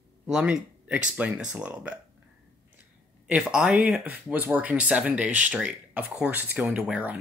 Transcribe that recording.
Let me explain this a little bit. If I was working 7 days straight, of course it's going to wear on